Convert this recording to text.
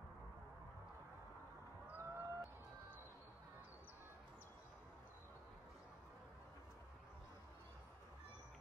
(no speech)